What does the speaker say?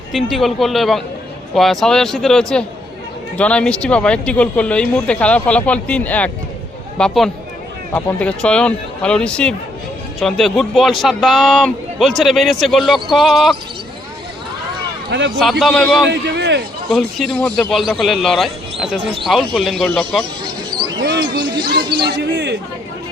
তিনটি গোল করলো এবং সাদা জার্সিতে রয়েছে জনাই মিষ্টি বাবা, একটি গোল করলো। এই মুহূর্তে খেলার ফলাফল 3-1। বাপন, বাপন থেকে চয়ন, ভালো রিসিভ, চয়ন থেকে গুড বল, সাদ্দাম গোল ছেড়ে বেরিয়েছে গোলরক্ষক সাদ্দাম এবং গোলকির মধ্যে বল দখলের লড়াই। আর শেষমেশ ফাউল করলেন গোলরক্ষক।